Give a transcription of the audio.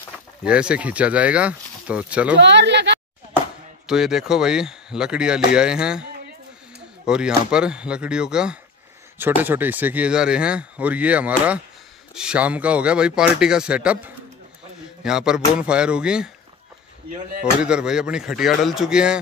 ये ऐसे खींचा जाएगा। तो चलो, तो ये देखो भाई लकड़ियाँ ले आए हैं और यहाँ पर लकड़ियों का छोटे छोटे हिस्से किए जा रहे हैं। और ये हमारा शाम का हो गया भाई पार्टी का सेटअप। यहाँ पर बोन फायर होगी और इधर भाई अपनी खटिया डल चुकी है।